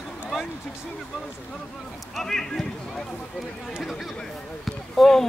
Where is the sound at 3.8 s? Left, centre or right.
Centre.